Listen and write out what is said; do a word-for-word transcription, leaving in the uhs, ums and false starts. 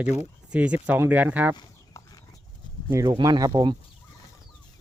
อายุ สี่สิบสอง เดือนครับ นี่ลูกมันครับผม